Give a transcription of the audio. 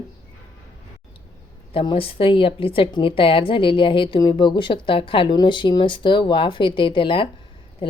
तर मस्त ही आपली चटणी तयार झालेली आहे. तुम्ही बघू शकता, खालून अशी मस्त वाफ येते त्याला.